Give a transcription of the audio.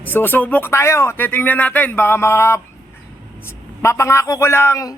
Susubok tayo. Titingnan natin. Baka papangako ko lang.